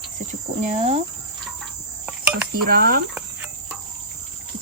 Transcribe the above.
Secukupnya. Sos tiram.